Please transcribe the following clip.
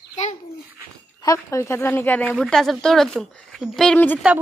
हम अभी खतरा नहीं कर रहे हैं। भुट्टा सब तोड़ो तुम, पेड़ में जितना।